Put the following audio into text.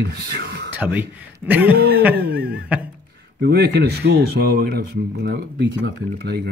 Tubby. Oh! We work in a school, so we're gonna beat him up in the playground.